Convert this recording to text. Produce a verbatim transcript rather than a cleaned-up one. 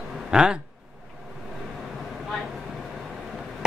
Hein? Ouais.